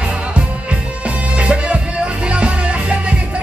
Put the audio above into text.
Yo quiero que levante la mano la gente que está.